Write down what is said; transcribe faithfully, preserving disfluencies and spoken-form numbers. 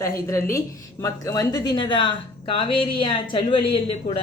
ಇದರಲ್ಲಿ ಮಕ್ ಒಂದು ದಿನದ ಕಾವೇರಿಯ ಚಳುವಳಿಯಲ್ಲಿ ಕೂಡ.